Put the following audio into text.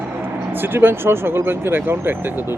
City bank সহ সকল ব্যাংকের অ্যাকাউন্টে 1 থেকে 2।